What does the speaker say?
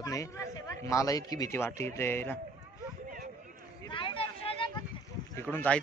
नाही. मला इतकी भीती वाटते इथे यायला. इकडून जायचं.